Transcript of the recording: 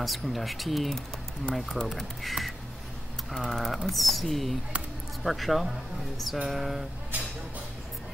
Screen-T microbench. Let's see. Spark shell is.